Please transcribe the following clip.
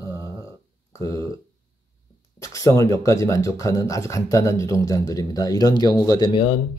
그 특성을 몇 가지 만족하는 아주 간단한 유동장들입니다. 이런 경우가 되면